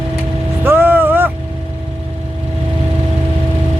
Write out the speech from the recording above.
Stop!